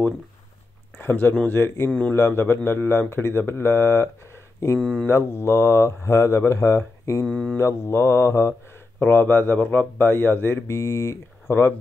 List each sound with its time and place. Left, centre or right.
0.9 s speech: left
1.9 s mantra: centre
2.1 s speech: left
4.7 s mantra: centre
5.0 s speech: left
7.2 s mantra: centre
7.5 s speech: left
9.0 s a man's voice: left
10.7 s speech: left